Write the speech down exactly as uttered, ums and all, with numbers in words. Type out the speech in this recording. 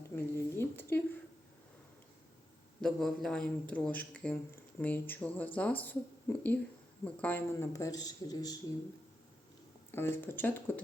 Мілілітрів. Додаємо трошки миючого засобу і вмикаємо на перший режим. Але спочатку.